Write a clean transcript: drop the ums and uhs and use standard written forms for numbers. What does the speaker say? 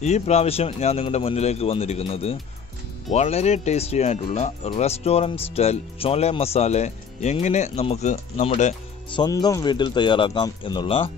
ഈ പ്രാവശ്യം ഞാൻ നിങ്ങളുടെ മുന്നിലേക്ക് വന്നിരിക്കുന്നത് വളരെ ടേസ്റ്റി ആയിട്ടുള്ള റെസ്റ്റോറൻറ്റ് സ്റ്റൈൽ ചോലെ മസാല എങ്ങനെ നമുക്ക് നമ്മുടെ സ്വന്തം വീട്ടിൽ തയ്യാറാക്കാം എന്നുള്ള